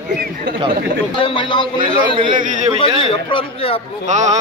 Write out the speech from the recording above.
महिलाओं को मिलने दीजिए भैया। थोड़ा रुकिए आप लोग। हाँ।